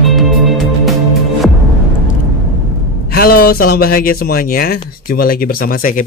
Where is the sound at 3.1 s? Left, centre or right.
Left.